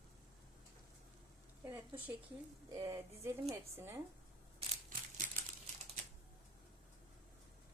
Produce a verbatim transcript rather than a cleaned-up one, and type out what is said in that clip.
Evet, bu şekil e, dizelim hepsini.